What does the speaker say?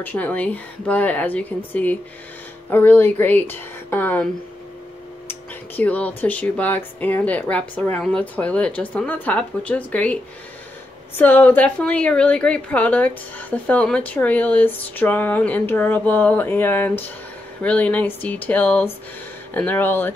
Unfortunately, but as you can see, a really great cute little tissue box, and it wraps around the toilet just on the top, which is great. So definitely a really great product. The felt material is strong and durable and really nice details, and they're all